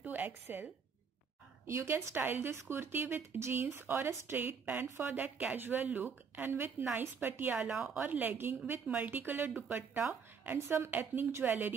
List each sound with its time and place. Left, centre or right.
0.0 s a sound: right
0.3 s speech: right
1.7 s a woman's voice: right
4.4 s speech: right
7.6 s speech: centre
7.9 s speech: right